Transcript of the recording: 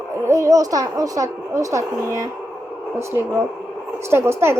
Ostatni, nie? Posligro. Z tego.